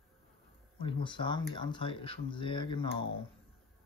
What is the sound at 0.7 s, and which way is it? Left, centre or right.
Speech, centre.